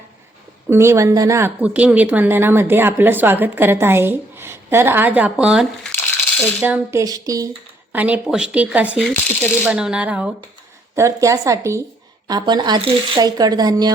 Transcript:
Me Vandana cooking with वंदनामध्ये आपलं स्वागत करत आहे. तर आज आपण एकदम टेस्टी आणि पौष्टिक अशी खिचडी बनवणार आहोत. तर त्यासाठी आपण आधीच काही कडधान्य.